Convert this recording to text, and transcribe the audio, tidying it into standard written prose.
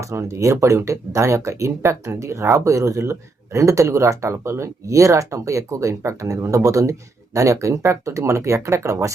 అనేది ఏర్పడి ఉంటే దాని యొక్క ఇంపాక్ట్ అనేది రాబోయే రోజుల్లో రెండు తెలుగు రాష్ట్రాలపై ఏ రాష్ట్రంపై ఎక్కువగా ఇంపాక్ట్ అనేది ఉండబోతుంది, దాని యొక్క ఇంపాక్ట్ తోటి మనకు ఎక్కడెక్కడ వర్ష.